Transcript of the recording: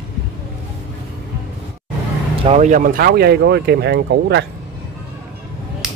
Rồi bây giờ mình tháo dây của cái kìm hàng cũ ra.